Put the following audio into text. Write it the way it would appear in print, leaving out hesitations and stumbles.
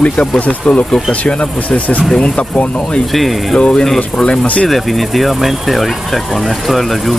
Pues esto lo que ocasiona pues es un tapón, ¿no? Y luego vienen los problemas. Sí, definitivamente ahorita con esto de las lluvias.